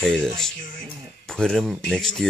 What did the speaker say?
Tell you this. Put them next to your.